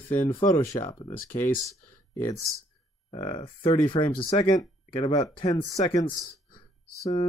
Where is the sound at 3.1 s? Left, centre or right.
Left.